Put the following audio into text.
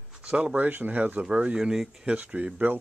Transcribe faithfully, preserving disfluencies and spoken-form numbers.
Celebration has a very unique history built.